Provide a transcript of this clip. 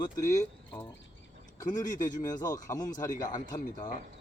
이것들이 그늘이 돼주면서 가뭄살이가 안 탑니다.